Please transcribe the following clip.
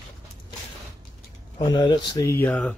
Oh no, that's the